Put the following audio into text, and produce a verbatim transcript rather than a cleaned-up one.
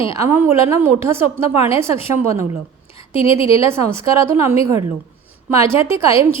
आम्हा मुलांना मोठं स्वप्न पाहण्यास सक्षम बनवलं. तिने दिलेल्या संस्कारातून आम्ही घडलो. माझ्यात ती कायम.